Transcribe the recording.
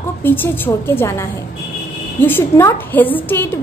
को पीछे छोड़ के जाना है। You should not hesitate.